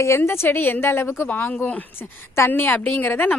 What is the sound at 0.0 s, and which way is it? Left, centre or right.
Speech, left.